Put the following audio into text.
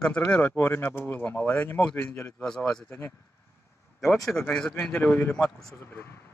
Контролировать вовремя бы выломал. А я не мог 2 недели туда залазить. Они... Да вообще, как они за 2 недели вывели матку, что за бред?